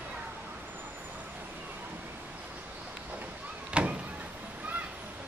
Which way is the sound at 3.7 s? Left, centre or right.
Right.